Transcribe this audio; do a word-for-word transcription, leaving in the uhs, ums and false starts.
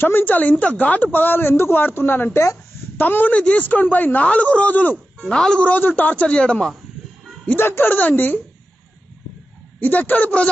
క్షమించాలి, ఇంత ఘాటు పదాలు ఎందుకు వాడుతున్నానంటే తమ్ముడిని తీసుకొని పోయి నాలుగు రోజులు నాలుగు రోజులు టార్చర్ చేయడమా? ఇదెక్కడిదండి? ఇదెక్కడి ప్రజా?